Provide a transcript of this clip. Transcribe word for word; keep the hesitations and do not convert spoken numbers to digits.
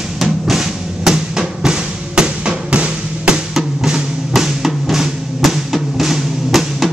(no speech)